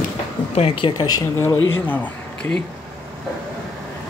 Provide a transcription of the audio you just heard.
Acompanha aqui a caixinha dela original, ok?